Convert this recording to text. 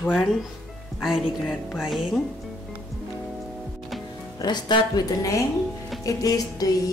One I regret buying. Let's start with the name. It is the